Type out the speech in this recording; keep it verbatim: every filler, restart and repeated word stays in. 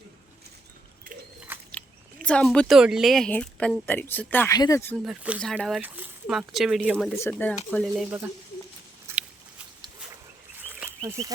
जांबू तोडले आहेत, पण तरी सुद्धा आहेत अजून भरपूर झाडावर. मागच्या व्हिडिओमध्ये सुद्धा दाखवलेलं आहे बघा. असं.